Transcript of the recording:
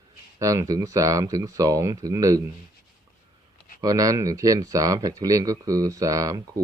ตั้งถึง 3 ถึง 2 ถึง 1 เพราะนั้นอย่างเช่น 3 factorial ก็คือ 3 คู